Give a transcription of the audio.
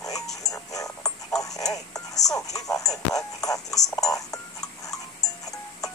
Way cuter bear. Okay, so give up and let me have this off.